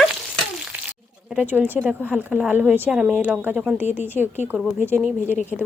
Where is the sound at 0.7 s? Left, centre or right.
Right.